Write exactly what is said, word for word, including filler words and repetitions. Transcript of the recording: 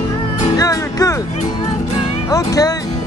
Yeah, you're good. Okay.